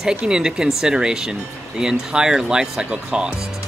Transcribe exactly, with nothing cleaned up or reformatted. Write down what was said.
Taking into consideration the entire life cycle cost.